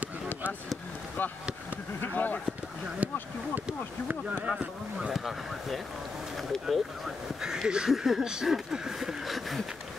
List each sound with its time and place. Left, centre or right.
2.0 s speech: left
3.0 s speech: right
4.6 s speech: centre
5.1 s a sound: centre
7.4 s speech: centre
7.9 s a sound: centre